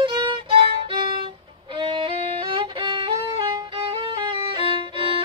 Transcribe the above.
(no speech)